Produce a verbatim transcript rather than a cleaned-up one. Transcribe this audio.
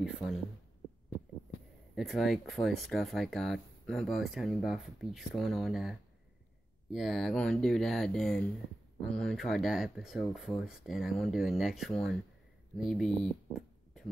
Funny. It's like for the stuff I got. Remember I was telling you about for Beach Store and all that. Yeah, I'm gonna do that then. I'm gonna try that episode first, and I'm gonna do the next one maybe.